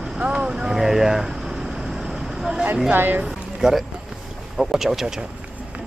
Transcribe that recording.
Oh no. Yeah. I'm tired. Got it? Oh, watch out, watch out, watch out.